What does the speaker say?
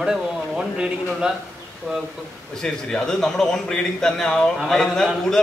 നമ്മുടെ ഓൺ ബ്രീഡിങ്ങിനുള്ള. ശരി ശരി, അത് നമ്മുടെ ഓൺ ബ്രീഡിങ് തന്നെ ആയിരുന്നാൽ കൂടുതൽ.